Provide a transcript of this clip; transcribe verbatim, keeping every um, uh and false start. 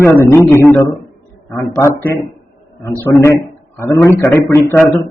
அது நீங்குகின்றதோ, நான் பார்த்தேன், நான் சொன்னேன், அதன் வழி கடைபிடித்தார்கள்.